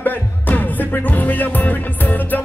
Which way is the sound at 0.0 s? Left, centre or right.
Left.